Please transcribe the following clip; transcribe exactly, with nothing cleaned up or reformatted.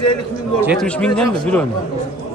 Жетимиш миңденби бирөөнү?